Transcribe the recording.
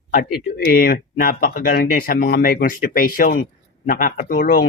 At ito eh, napakagaling din sa mga may constipation. Nakakatulong.